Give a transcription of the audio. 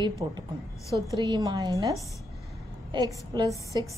போட்டுக்கணும். So 3 minus x plus 6.